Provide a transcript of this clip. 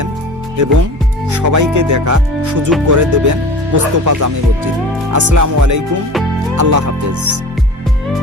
এবং সবাইকে দেখার সুযোগ করে দেবেন মোস্তফা জামে মসজিদ। আসসালামু আলাইকুম, আল্লাহ হাফেজ।